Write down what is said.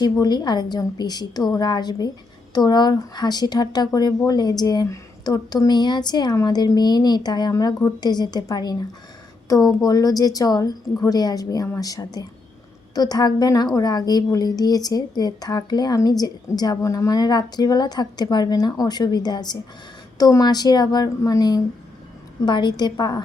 বলি আরেকজন পিসি, তো ওরা আসবে। তো ওরা হাসি ঠাট্টা করে বলে যে তোর তো মেয়ে আছে, আমাদের মেয়ে নেই, তাই আমরা ঘুরতে যেতে পারি না। তো বলল যে চল ঘুরে আসবি আমার সাথে। তো থাকবে না, ওরা আগেই বলে দিয়েছে যে থাকলে আমি যাব না, মানে রাত্রিবেলা থাকতে পারবে না, অসুবিধা আছে। তো মাসির আবার মানে বাড়িতে।